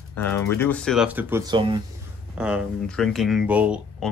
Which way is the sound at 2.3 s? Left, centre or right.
Centre.